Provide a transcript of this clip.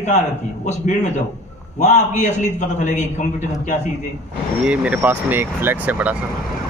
कहाँ रहती है, उस भीड़ में जाओ, वहाँ आपकी असलियत पता चलेगी कंपटीशन क्या चीज़ है। ये मेरे पास में एक फ्लैक्स है बड़ा सा।